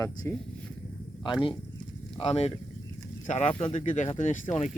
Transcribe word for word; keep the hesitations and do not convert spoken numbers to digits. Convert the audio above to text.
জানাচ্ছি। আমি আমের চারা আপনাদেরকে দেখাতে এসেছি। অনেকে।